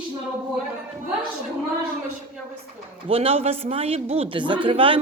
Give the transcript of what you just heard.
Робота, ваша бумажна. Щоб я виставила. Вона у вас має бути. Закриваємо.